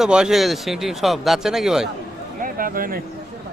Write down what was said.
তো বয়স হয়ে গেছে, শিং টিং সব যাচ্ছে নাকি ভাই? দাঁত হয় নাই।